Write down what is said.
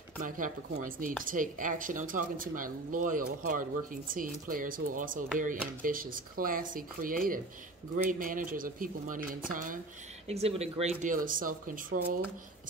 My Capricorns need to take action. I'm talking to my loyal, hardworking team players who are also very ambitious, classy, creative, great managers of people, money, and time. Exhibit a great deal of self-control.